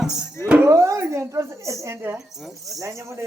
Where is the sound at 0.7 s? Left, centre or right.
Right.